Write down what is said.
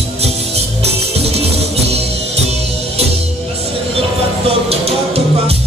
Haciendo.